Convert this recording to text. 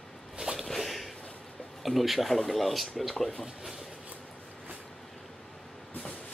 I'm not sure how long it lasts, but it's quite fun.